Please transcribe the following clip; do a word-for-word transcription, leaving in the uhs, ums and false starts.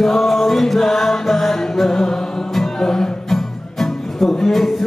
Call me by my number. Put me through.